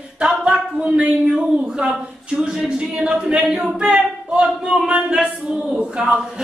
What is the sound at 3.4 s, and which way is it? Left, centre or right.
Singing, centre.